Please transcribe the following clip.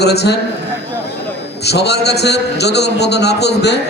করেছেন। সবার কাছে যতক্ষণ পর্যন্ত না পৌঁছবে।